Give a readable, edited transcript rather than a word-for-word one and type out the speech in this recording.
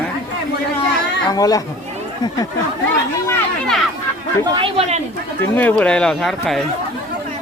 เอาหมดแล้ว ถึงมือผู้ใดเราทาร์ตไข่